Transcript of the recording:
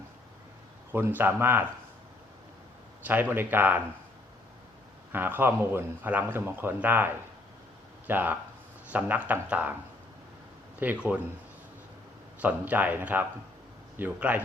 คุณสามารถ ใช้บริการ หาข้อมูลพลังวัตถุมงคลได้ จากสำนักต่างๆ ที่คุณ สนใจนะครับ อยู่ใกล้